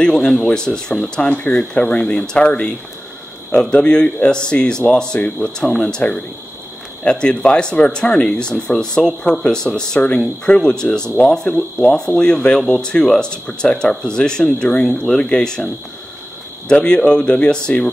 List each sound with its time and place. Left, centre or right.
0.0 s speech: centre
16.6 s speech: centre